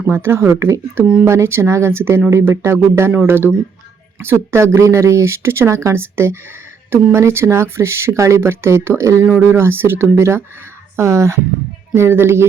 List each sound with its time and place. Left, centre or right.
0.0 s speech: right
3.1 s speech: right